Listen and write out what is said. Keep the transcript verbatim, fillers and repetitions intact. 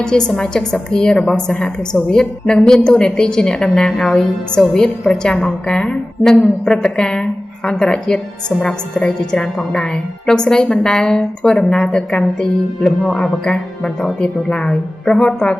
ជាសមាជិកសភារបស់សហភាពសូវៀត និងមានតួនាទីជាអ្នកតំណាងឲ្យសូវៀតប្រចាំអង្គការ និងព្រឹត្តិការណ៍អន្តរជាតិសម្រាប់ស្ត្រីជាច្រើនផងដែរ។ លោកស្រីមិនដែលធ្វើដំណើរទៅកាន់ទីលំហអវកាសបន្តទៀតនោះឡើយ រហូតទាល់